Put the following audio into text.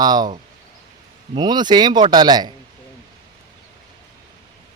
മൂന്ന് സെയിം പോട്ടല്ലേ?